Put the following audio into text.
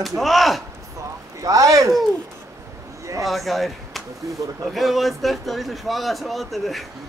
Ah! Geil! Yes. Ah, geil. Okay, war jetzt echt ein bisschen schwerer als erwartet.